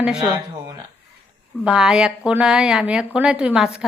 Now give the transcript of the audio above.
Show. না, শোবো না। ভাই এক কোনায়, আমি এক কোনায়, তুই মাঝখানে।